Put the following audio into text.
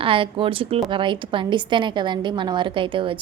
ఆ గోరుచిక్కులు ఒక రైతు పండిస్తేనే కదండి మన వరకు అయితే.